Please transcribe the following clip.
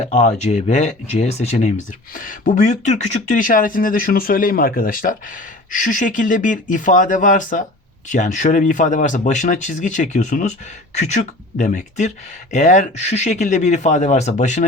A, C, B, C seçeneğimizdir. Bu büyüktür küçüktür işaretinde de şunu söyleyeyim arkadaşlar. Şu şekilde bir ifade varsa, yani şöyle bir ifade varsa başına çizgi çekiyorsunuz. Küçük demektir. Eğer şu şekilde bir ifade varsa başına